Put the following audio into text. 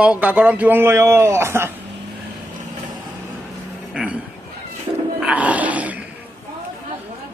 Kakoram chuong lo yo.